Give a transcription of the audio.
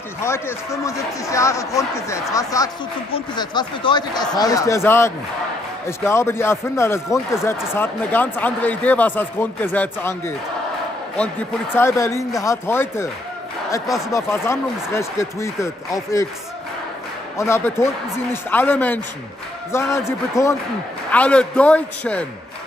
Heute ist 75 Jahre Grundgesetz. Was sagst du zum Grundgesetz? Was bedeutet es dir? Kann ich dir sagen. Ich glaube, die Erfinder des Grundgesetzes hatten eine ganz andere Idee, was das Grundgesetz angeht. Und die Polizei Berlin hat heute etwas über Versammlungsrecht getweetet auf X. Und da betonten sie nicht alle Menschen, sondern sie betonten alle Deutschen.